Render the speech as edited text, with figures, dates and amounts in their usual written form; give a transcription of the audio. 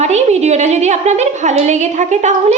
আর এই ভিডিওটা যদি আপনাদের ভালো লেগে থাকে তাহলে